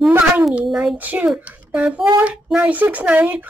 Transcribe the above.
90, 92, 94, 96, 98.